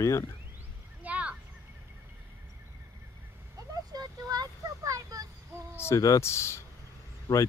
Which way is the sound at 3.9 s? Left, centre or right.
Right.